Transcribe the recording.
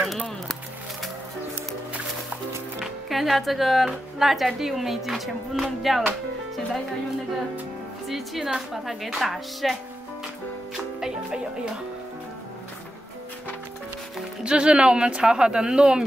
弄了。看一下这个辣椒地，我们已经全部弄掉了，现在要用那个机器呢把它给打碎。哎呦哎呦哎呦！这是呢我们炒好的糯米。